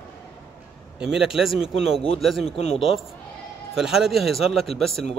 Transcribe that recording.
ايميلك لازم يكون موجود، لازم يكون مضاف. في الحالة دي هيظهر لك البث المباشر.